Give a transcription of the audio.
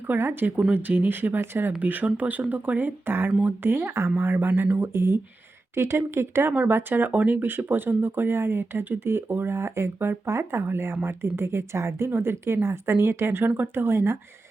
করা যে কোনো জিনিসই বাচ্চারা ভীষণ পছন্দ করে। তার মধ্যে আমার বানানো এই টি টাইম কেকটা আমার বাচ্চারা অনেক বেশি পছন্দ করে। আর এটা যদি ওরা একবার পায় তাহলে আমার 3 থেকে 4 দিন ওদেরকে নাস্তা নিয়ে টেনশন করতে হয় না।